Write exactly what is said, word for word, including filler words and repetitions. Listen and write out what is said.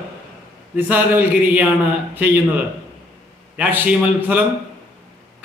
നിസ്സാരവൽക്കരിക്കുകയാണ് ചെയ്യുന്നത്. രാഷ്ട്രീയ മത്സരം.